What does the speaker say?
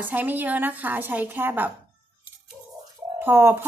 ใช้ไม่เยอะนะคะ ใช้แค่แบบ พอ